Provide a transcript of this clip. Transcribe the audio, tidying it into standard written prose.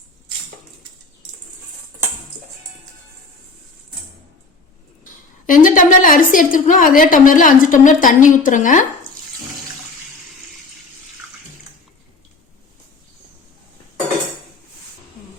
எந்த டம்ளரில் அரிசி எடுத்துருக்கணும் அதே டம்ளரில் 5 டம்ளர் தண்ணி ஊற்றுறேங்க.